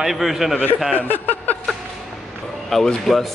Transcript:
My version of a tan. I was blessed.